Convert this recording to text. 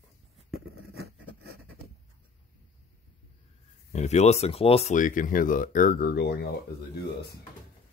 And if you listen closely, you can hear the air gurgling out as I do this.